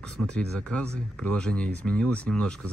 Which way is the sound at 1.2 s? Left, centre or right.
Centre.